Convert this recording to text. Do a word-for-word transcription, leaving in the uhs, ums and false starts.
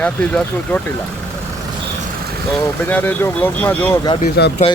ત્યાંથી જશું ચોટીલા. તો બન્યા રહેજો બ્લોગમાં. જો ગાડી સાફ થાય.